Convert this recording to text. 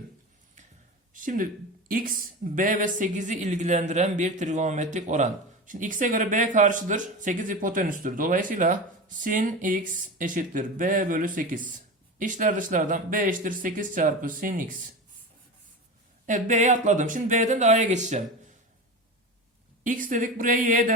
Şimdi x, b ve 8'i ilgilendiren bir trigonometrik oran. Şimdi x'e göre b karşıdır, 8 hipotenüstür. Dolayısıyla sin x eşittir b bölü 8. İçler dışlardan b eşittir 8 çarpı sin x. Evet, b'yi atladım. Şimdi b'den de a'ya geçeceğim. X dedik, buraya y.